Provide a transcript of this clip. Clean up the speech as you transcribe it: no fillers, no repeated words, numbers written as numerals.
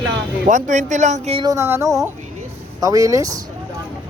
120 lang ang kilo ng ano, oh. Tawilis.